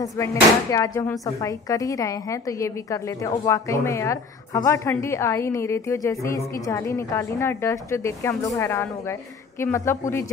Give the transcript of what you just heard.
Husband ने कहा कि आज जब हम सफाई कर ही रहे हैं तो ये भी कर लेते हैं। और वाकई में यार हवा ठंडी आ ही नहीं रही थी, और जैसे ही इसकी जाली निकाली ना, डस्ट देख के हम लोग हैरान हो गए कि मतलब पूरी।